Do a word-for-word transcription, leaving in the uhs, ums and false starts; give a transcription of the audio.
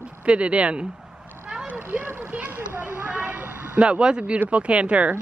fit it in. That was a beautiful canter, That was a beautiful canter.